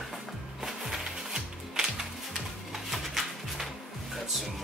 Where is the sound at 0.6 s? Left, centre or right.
Centre.